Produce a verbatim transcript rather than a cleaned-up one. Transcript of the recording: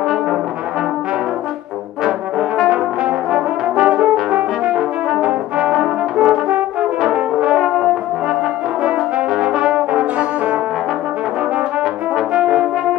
(no speech)